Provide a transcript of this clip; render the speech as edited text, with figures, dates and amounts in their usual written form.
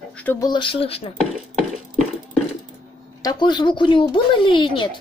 Чтобы было слышно. Такой звук у него был или нет?